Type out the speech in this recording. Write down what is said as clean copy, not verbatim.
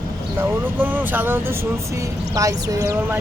না, ওরকম সাধারণত শুনছি পাইছে এবার।